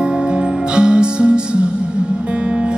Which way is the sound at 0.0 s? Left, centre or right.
Right.